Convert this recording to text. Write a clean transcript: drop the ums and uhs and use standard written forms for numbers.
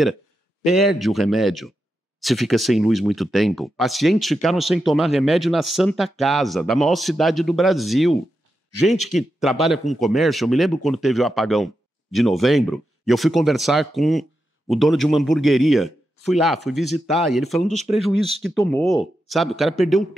Perde o remédio se fica sem luz muito tempo. Pacientes ficaram sem tomar remédio na Santa Casa, da maior cidade do Brasil. Gente que trabalha com comércio, eu me lembro quando teve o apagão de novembro, e eu fui conversar com o dono de uma hamburgueria. Fui lá, fui visitar, e ele falando dos prejuízos que tomou, sabe? O cara perdeu.